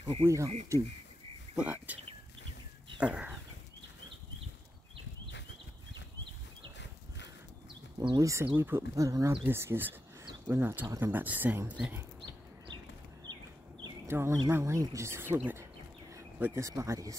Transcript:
But we don't do butter. When we say we put butter on our biscuits, we're not talking about the same thing. Darling, my language is fluid, but this body is.